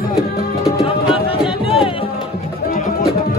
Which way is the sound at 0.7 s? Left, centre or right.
Left.